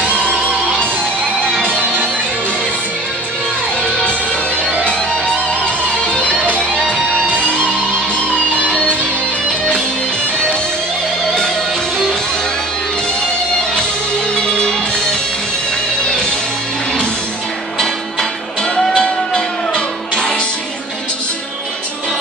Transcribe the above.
I see a little silhouette.